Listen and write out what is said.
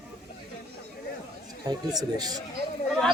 സ്ട്രൈക്കിൽ സുരേഷ്.